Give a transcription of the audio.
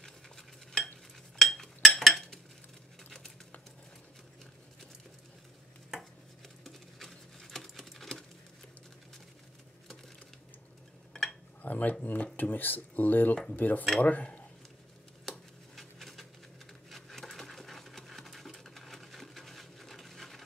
I might need to mix a little bit of water.